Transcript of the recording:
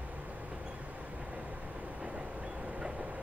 (no speech)